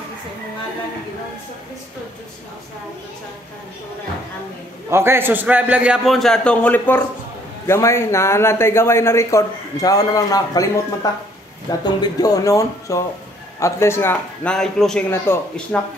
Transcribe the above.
Sa imong ngalan, Ginoong Kristo, Diyos nga usa hangtod sa kahangturan. Amen. Okay, subscribe lang yapon sa atong Holy Four. Gamay na natay gamay na record. Unsaon naman na kalimot man ta sa atong video noon. So at least nga na closing na to snack.